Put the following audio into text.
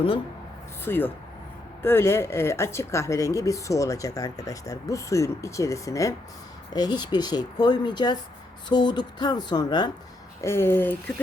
Bunun suyu. Böyle açık kahverengi bir su olacak arkadaşlar. Bu suyun içerisine hiçbir şey koymayacağız. Soğuduktan sonra küpe.